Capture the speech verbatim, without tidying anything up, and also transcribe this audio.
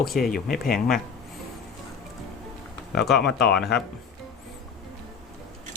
เคอยู่ไม่แพงมาก แล้วก็มาต่อนะครับ